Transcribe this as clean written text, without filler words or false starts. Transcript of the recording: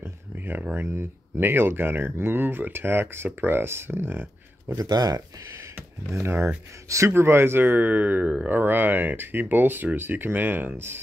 We have our Nailgunner. Move, attack, suppress. Look at that. And then our supervisor. All right. He bolsters. He commands.